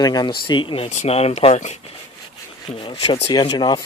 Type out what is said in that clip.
Sitting on the seat and it's not in park. You know, it shuts the engine off.